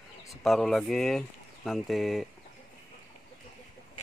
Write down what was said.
Separuh lagi nanti.